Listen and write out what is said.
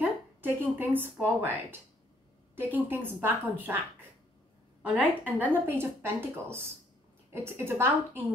Taking things forward, taking things back on track. All right, and then the Page of Pentacles. It's about